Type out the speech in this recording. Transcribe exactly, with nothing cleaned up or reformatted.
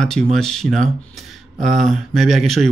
Not too much, you know. Uh, maybe I can show you.